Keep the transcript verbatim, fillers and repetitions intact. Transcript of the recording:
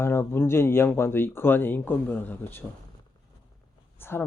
하나 문재인 이 양반도 이- 그 안에 인권 변호사, 그쵸? 사람.